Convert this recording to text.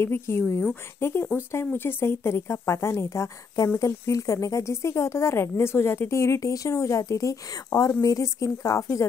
भी की हुई हूँ, लेकिन उस टाइम मुझे सही तरीका पता नहीं था केमिकल फील करने का, जिससे क्या होता था रेडनेस हो जाती थी, इरिटेशन हो जाती थी और मेरी स्किन काफ़ी ज़्यादा।